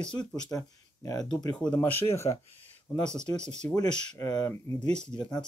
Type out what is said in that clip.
Потому что до прихода Машиаха у нас остается всего лишь 219